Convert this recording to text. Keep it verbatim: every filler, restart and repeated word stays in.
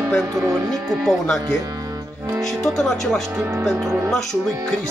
Pentru Nicu Păunache și tot în același timp pentru nașul lui Chris.